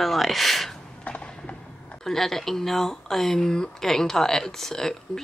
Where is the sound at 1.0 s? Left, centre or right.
Left.